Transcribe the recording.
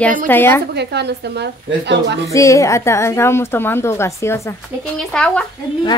Ya está ya. Porque acaban de tomar agua. Sí, hasta estábamos tomando gaseosa. ¿De quién es agua? Es mía.